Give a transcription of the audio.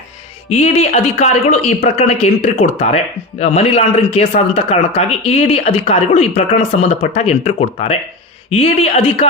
ಇಡಿ ಅಧಿಕಾರಿಗಳು ಈ ಪ್ರಕರಣಕ್ಕೆ ಎಂಟ್ರಿ ಕೊಡ್ತಾರೆ. Money laundering case ಆದಂಥ ಕಾರಣಕ್ಕಾಗಿ ಇಡಿ ಅಧಿಕಾರಿಗಳು ಈ ಪ್ರಕರಣ ಸಂಬಂಧಪಟ್ಟಾಗ ಎಂಟ್ರಿ ಕೊಡ್ತಾರೆ. ಇಡಿ ಅಧಿಕಾರಿ.